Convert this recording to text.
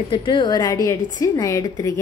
எடுத்துட்டு ஒரு அடி அடித்து நான் எடுத்திருக்கேன்.